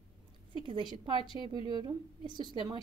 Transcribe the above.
8 eşit parçaya bölüyorum ve süsleme.